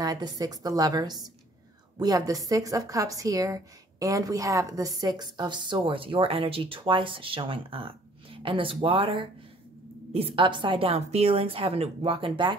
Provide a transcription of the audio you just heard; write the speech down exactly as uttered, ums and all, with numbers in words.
The Six, the Lovers. We have the Six of Cups here, and we have the Six of Swords, your energy twice showing up. And this water, these upside down feelings, having to walking back.